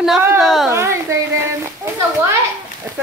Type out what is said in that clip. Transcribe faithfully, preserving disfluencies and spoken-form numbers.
Enough of those. Sorry, Zayden. It's a what? It's